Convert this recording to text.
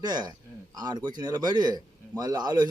ఆడికొచ్చి నిలబడి మళ్ళీ ఆలోచించి.